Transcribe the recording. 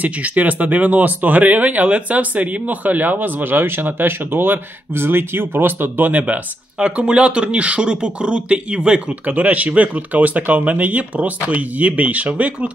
490 гривень, але це все рівно халява, зважаючи на те, що долар взлетів просто до небес. Акумуляторні шурупокрути і викрутка. До речі, викрутка ось така у мене є, просто єбейша викрутка.